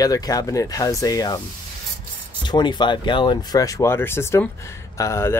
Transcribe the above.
The other cabinet has a 25-gallon fresh water system that